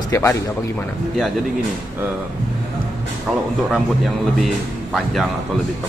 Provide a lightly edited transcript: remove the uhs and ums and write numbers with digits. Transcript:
Setiap hari apa gimana? Ya, jadi gini, kalau untuk rambut yang lebih panjang atau lebih